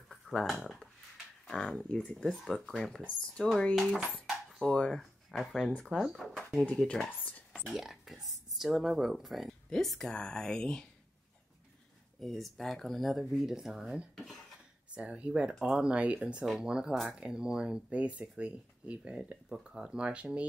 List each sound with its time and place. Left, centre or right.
0.1 s a sound: centre
1.5 s speech: centre
3.7 s speech: centre
6.7 s speech: centre
7.1 s speech: left
7.5 s speech: centre
12.2 s speech: centre
14.1 s dishes: centre
15.0 s speech: centre